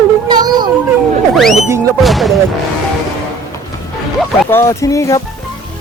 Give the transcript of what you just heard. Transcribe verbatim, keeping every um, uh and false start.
โอ้โหยิงระเบิดไปเลย แต่ก็ที่นี่ครับ